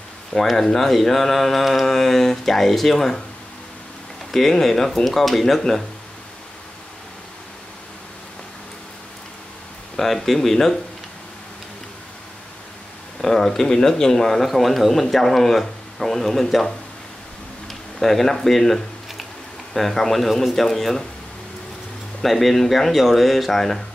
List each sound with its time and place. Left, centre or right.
0.3 s speech: centre
0.7 s speech: centre
4.3 s speech: centre
9.9 s speech: centre
13.2 s speech: centre
17.6 s a sound: centre
19.7 s speech: centre
22.2 s speech: centre